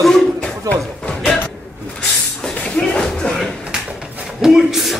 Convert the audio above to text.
걱정하세요.